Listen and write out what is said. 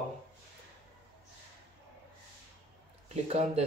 Click on the